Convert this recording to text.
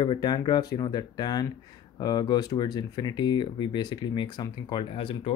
With tan graphs, you know that tan goes towards infinity. We basically make something called asymptotes.